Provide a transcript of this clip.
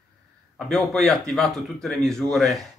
Abbiamo poi attivato tutte le misure.